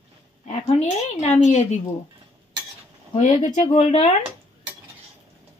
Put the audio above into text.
এখনই নামিয়ে দিব। হয়ে গেছে গোল্ডেন।